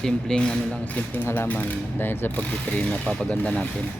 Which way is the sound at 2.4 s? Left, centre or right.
Left.